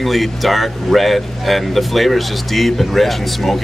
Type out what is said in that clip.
Dark red, and the flavor is just deep and rich and smoky.